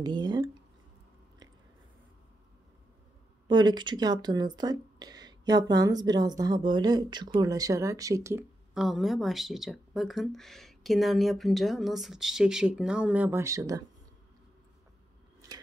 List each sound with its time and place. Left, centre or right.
0.0 s speech: centre
3.4 s a woman's voice: centre